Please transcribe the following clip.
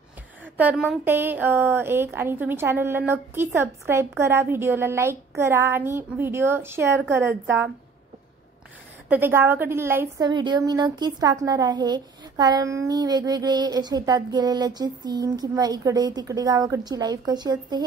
तर मग ते एक, आणि तुम्ही चॅनलला नक्की सबस्क्राईब करा, व्हिडिओला लाईक करा आणि व्हिडिओ शेअर करत जा. तर ते गावाकडील लाईफचा व्हिडिओ मी नक्कीच टाकणार आहे, कारण मी वेगवेगळे शेतात गेलेल्याचे सीन किंवा इकडे तिकडे गावाकडची लाईफ कशी असते हे.